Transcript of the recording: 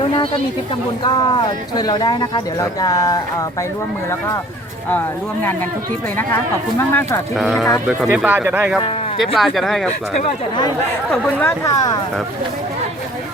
ที่ยวหน้าก็มีทริปทำบุญก็เชิญเราได้นะคะ เดี๋ยวเราจะไปร่วมมือแล้วก็ ร่วมงานกันทุกทริปเลยนะคะ ขอบคุณมากๆสำหรับทริปนี้นะคะ ด้วยความ เจ๊ปลาจะให้ครับ เจ๊ปลาจะให้ครับ เจ๊ปลาจะให้ขอบคุณมากค่ะ ครับ